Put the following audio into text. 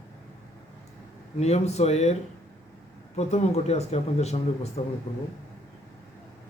নিয়ম 6-এর প্রথম অঙ্কটি আজকে আপনাদের সামনে উপস্থাপন করব।